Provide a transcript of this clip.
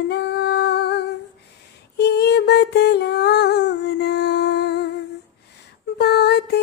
ये बतलाना बात।